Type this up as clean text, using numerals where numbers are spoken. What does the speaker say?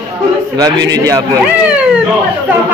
Il va mieux nous dire après.